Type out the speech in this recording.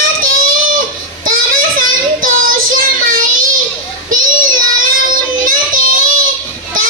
తన సంతోషమై పిల్లల ఉన్నతే.